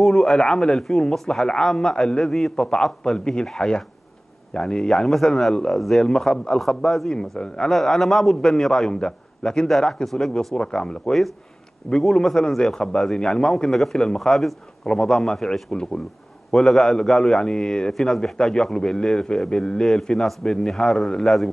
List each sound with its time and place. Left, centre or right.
0.0 s a man's voice: centre
7.7 s a man's voice: centre
9.0 s a man's voice: centre
9.7 s a man's voice: centre
16.5 s a man's voice: centre